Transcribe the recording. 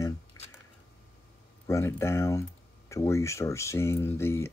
Run it down to where you start seeing the